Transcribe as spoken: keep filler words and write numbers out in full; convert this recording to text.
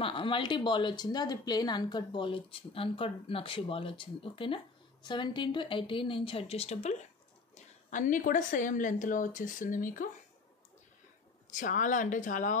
Multi ball వచ్చింది, అది plain uncut ball వచ్చింది, అన్కట్ నక్షి బాల్ వచ్చింది. ఓకేనా? Seventeen to eighteen inch adjustable, అన్నీ కూడా సేమ్ లెంత్లో వచ్చేస్తుంది మీకు. చాలా అంటే చాలా.